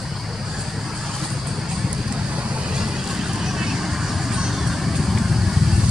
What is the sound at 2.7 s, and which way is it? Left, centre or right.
Vehicle, centre.